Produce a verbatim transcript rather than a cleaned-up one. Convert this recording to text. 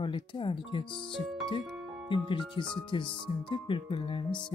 Halit Ergenç çifti Binbir Gece dizisinde birbirlerini.